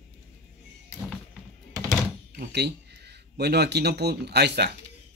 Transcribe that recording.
Ok. Bueno, aquí no puedo. Ahí está.